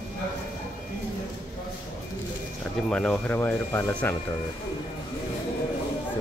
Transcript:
അതിമനോഹരമായൊരു പാലസാണ് കേട്ടോ അത്.